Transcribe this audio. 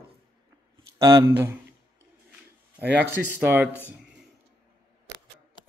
And I actually start.